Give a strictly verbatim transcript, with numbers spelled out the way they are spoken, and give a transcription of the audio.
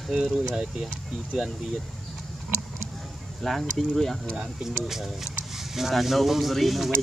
ធ្វើរួចហើយទៀតពីជឿនទៀត ឡើងទិញរួចអស់ ឡើងទិញរួចហើយ ខ្ញុំថានៅនោះសេរី។